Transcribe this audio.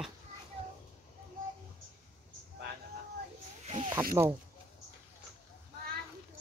ผัดโบ